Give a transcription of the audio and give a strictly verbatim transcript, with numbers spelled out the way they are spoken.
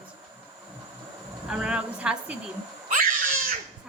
আপনারা ওকে শাস্তি দিন।